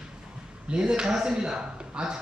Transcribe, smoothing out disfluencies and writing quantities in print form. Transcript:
Laser कहाँ से मिला? आज।